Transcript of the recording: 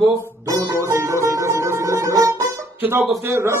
گفت دو دو سی دو سی دو سی دو سی دو سی دو. کتاب گفته راست.